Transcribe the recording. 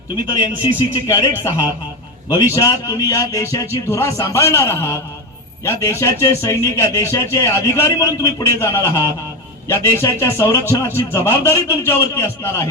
तुम्ही तर एनसीसीचे कॅडेट्स आहात. भविष्यात तुम्ही या देशाची धुरा सांभाळणार आहात. या देशाचे सैनिक, या देशाचे अधिकारी म्हणून तुम्ही पुढे जाणार आहात. या देशाच्या संरक्षणाची जबाबदारी तुमच्यावरती असणार आहे.